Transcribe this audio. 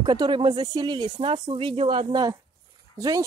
В которой мы заселились, нас увидела одна женщина.